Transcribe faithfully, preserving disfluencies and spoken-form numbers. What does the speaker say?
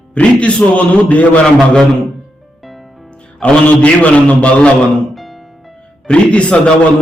ಪ್ರೀತಿಸುವವನು ದೇವರ ಮಗನು, ಅವನು ದೇವರನ್ನು ಬಲ್ಲವನು. ಪ್ರೀತಿಸದವನು.